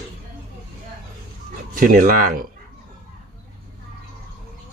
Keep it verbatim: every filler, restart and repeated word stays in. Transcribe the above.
ที่ในล่าง